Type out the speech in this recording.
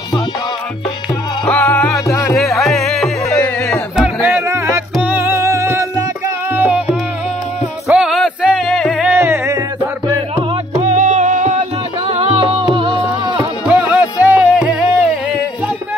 मकान की चादर है। सर पे रखो लगाओ खोसे, सर पे रखो लगाओ खोसे।